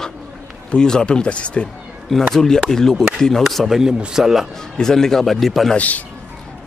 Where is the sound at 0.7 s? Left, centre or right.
Centre.